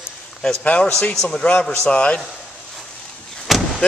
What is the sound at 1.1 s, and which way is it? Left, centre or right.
A man's voice, centre.